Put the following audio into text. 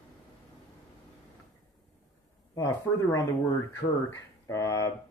Further on the word kirk,